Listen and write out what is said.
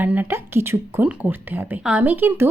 রান্নাটা কিছুক্ষণ করতে হবে। আমি কিন্তু